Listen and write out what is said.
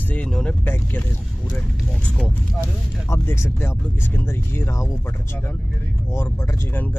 से इन्होंने पैक किया था इस पूरे बॉक्स को। अब देख सकते हैं आप लोग इसके अंदर ये रहा वो बटर चिकन, और बटर चिकन का।